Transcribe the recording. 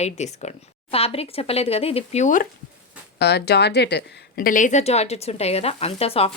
Light తీసుకోండి. Fabric చెప్పలేదు కదా, ఇది ప్యూర్ జార్జెట్, అంటే లేజర్ జార్జెట్స్ ఉంటాయి కదా, అంత సాఫ్ట్.